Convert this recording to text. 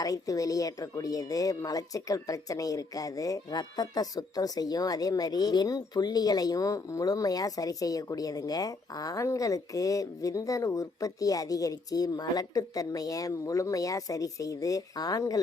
அரைத்து வெளியேற்றக்கூடியது. மலச்சிக்கல் பிரச்சனை இருக்காது. ரத்தத்தை சுத்தம் செய்யும். அதே மாதிரி வெண் புள்ளிகளையும் முழுமையா சரி செய்யக்கூடியதுங்க. ஆண்களுக்கு விந்தணு உற்பத்தியை அதிகரித்து மலட்டுத்தன்மையை முழுமையா சரி செய்து ஆண்கள்.